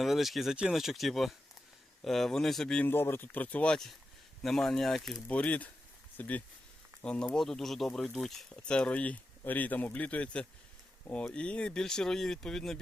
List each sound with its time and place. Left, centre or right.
0.0 s speech: centre
2.8 s speech: left
4.4 s speech: centre
5.3 s speech: centre